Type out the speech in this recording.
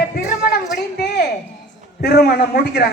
திருமணம் முடிந்து திருமணம் முடிக்கிறாங்க.